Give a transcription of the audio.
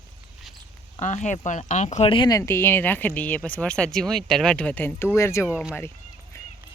આ હે પણ આ ખડ હે ને તે એને રાખી દઈએ, પછી વરસાદ જેવું હોય ત્યારે વાઢવા થાય ને. તુવેર જવો અમારી.